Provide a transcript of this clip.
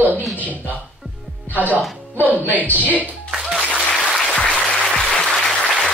力挺的，他叫孟美岐。